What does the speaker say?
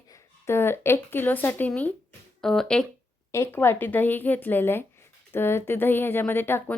तर 1 किलोसाठी मी एक वाटी दही घेतलेलं आहे. तर ते दही ह्याच्यामध्ये टाकून.